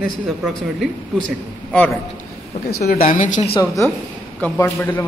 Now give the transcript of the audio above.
Is approximately 2 centimeters. All right. Okay, so the dimensions of the compartmental.